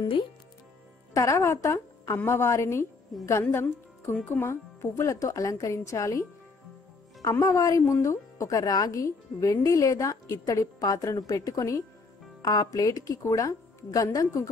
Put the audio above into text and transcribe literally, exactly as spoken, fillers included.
తర్వాత అమ్మవారిని గంధం, కుంకుమ, పువ్వులతో అలంకరించాలి. అమ్మవారి ముందు ఒక రాగి, వెండి లేదా ఇత్తడి పాత్రను పెట్టుకొని ఆ ప్లేట్కి కూడా గంధం, కుంకుమ.